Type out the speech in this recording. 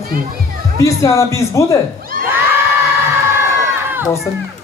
Пісня на біс буде? Просим.